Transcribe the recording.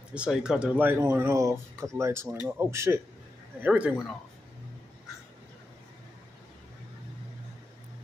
This is how you cut the light on and off. Cut the lights on and off. Oh shit. Everything went off.